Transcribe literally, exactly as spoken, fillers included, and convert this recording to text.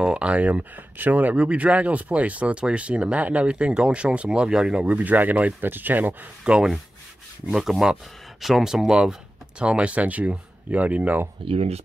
I am chilling at Ruby Drago's place, so that's why you're seeing the mat and everything. Go and show him some love. You already know Ruby Dragonoid, that's his channel. Go and look him up. Show him some love. Tell him I sent you. You already know. You can just